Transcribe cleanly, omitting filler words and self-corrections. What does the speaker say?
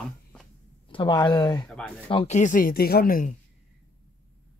สบายเลย สบายเลย ต้องคีสี่ตีเข้าหนึ่ง